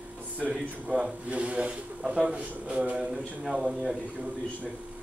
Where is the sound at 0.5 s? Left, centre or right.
Centre.